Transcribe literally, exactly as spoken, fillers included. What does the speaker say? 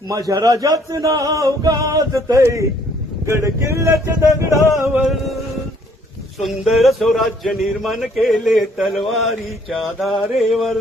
माझ्या राजाचं नाव गाजतय गड किल्ल्याच्या दगडावर. सुंदर स्वराज्य निर्माण केले तलवारीच्या धारेवर.